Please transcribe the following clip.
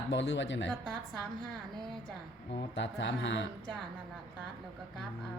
บ่หรือว่าจังได ก็ตัด35แน่จ้ะ อ๋อตัด35 จ้านั่นล่ะตัดแล้วก็กลับเอา